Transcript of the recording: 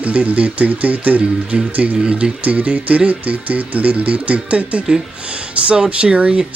So cheery,